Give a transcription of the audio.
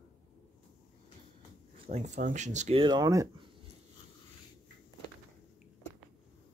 Everything functions good on it.